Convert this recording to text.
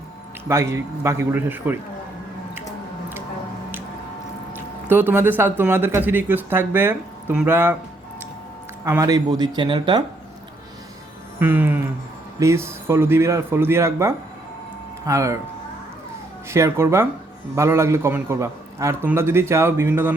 বাকিগুলো শেষ করি। তো তোমাদের কাছে রিকোয়েস্ট থাকবে, তোমরা আমার এই বৌদির চ্যানেলটা প্লিজ ফলো দিয়ে রাখবা আর শেয়ার করবা, ভালো লাগলে কমেন্ট করবা। আর তোমরা যদি চাও বিভিন্ন ধরনের।